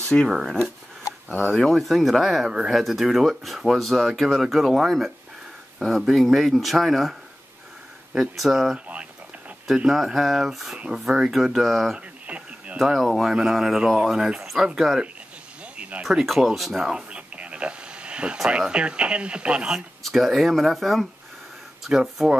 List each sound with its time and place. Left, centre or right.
0.0 s speech: centre
0.3 s speech: centre
8.7 s speech: right
9.8 s speech: centre
12.3 s a sound: right
12.7 s speech: centre
14.8 s speech: centre
16.9 s speech: centre
20.0 s speech: centre